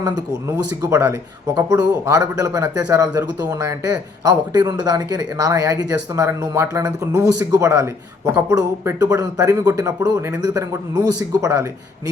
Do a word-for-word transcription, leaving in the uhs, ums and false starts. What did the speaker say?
అన్నందుకు నువ్వు సిగ్గుపడాలి. ఒకప్పుడు ఆడబిడ్డలపైన అత్యాచారాలు జరుగుతూ ఉన్నాయంటే ఆ ఒకటి రెండు దానికే నానా యాగి చేస్తున్నారని నువ్వు మాట్లాడినందుకు నువ్వు సిగ్గుపడాలి. ఒకప్పుడు పెట్టుబడులను తరిమి కొట్టినప్పుడు నేను ఎందుకు తరిమి కొట్టి నువ్వు సిగ్గుపడాలి. నీ.